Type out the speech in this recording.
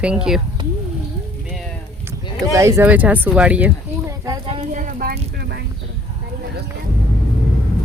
Thank you. તો guys, હવે જાસુ વાળીએ. બહાર નીકળો, બહાર નીકળો.